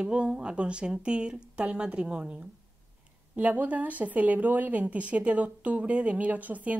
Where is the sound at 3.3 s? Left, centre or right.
Right.